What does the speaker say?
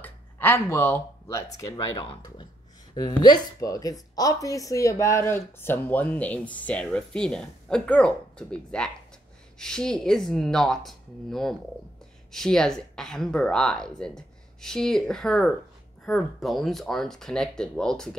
And well, let's get right on to it. This book is obviously about someone named Seraphena, a girl to be exact. She is not normal. She has amber eyes, and her bones aren't connected well together.